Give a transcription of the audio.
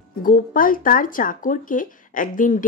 গোপাল তার চাকরকে একদিন।